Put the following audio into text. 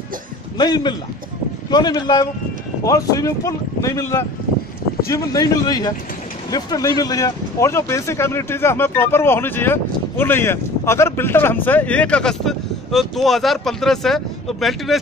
नहीं मिल रहा। क्यों नहीं मिल रहा है वो? और स्विमिंग पूल नहीं मिल रहा, जिम नहीं मिल रही है, लिफ्ट नहीं मिल रही है, और जो बेसिक कम्युनिटीज है हमें प्रॉपर वो होनी चाहिए वो नहीं है। अगर बिल्डर हमसे 1 अगस्त 2015 से मेंटेनेंस।